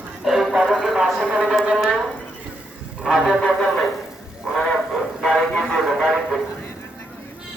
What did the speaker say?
এই তাদেরকে ভাত শেখানোর দরকার নেই, ভাতের দরকার নেই, ওনারা বাড়ি গিয়ে দিয়ে দেন, বাড়িতে।